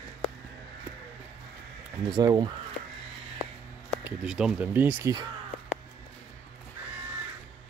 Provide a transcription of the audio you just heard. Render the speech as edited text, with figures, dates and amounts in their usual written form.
Muzeum. Kiedyś dom Dębińskich.